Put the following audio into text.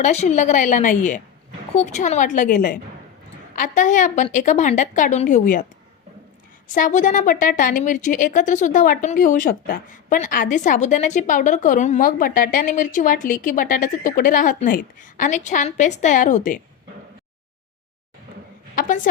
शिल्लक राहिला नाहीये. खूप छान वाटलं गेलंय. आता हे आपण एका भांड्यात काढून घेऊयात. साबुदाणा, बटाटा आणि मिरची एकत्र सुद्धा वाटून घेऊ शकता, पण आधी साबुदाण्याची पावडर करून मग बटाटे आणि मिरची वाटली की बटाट्याचे तुकडे राहत नाहीत आणि छान पेस्ट तयार होते. आपण.